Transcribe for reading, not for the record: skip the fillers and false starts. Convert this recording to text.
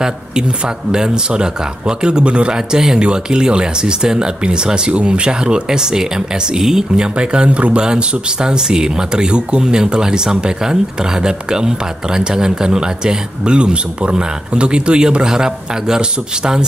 Infak dan Sodakah. Wakil Gubernur Aceh yang diwakili oleh Asisten Administrasi Umum Syahrul SEMSI menyampaikan perubahan substansi materi hukum yang telah disampaikan terhadap keempat rancangan Qanun Aceh belum sempurna. Untuk itu ia berharap agar substansi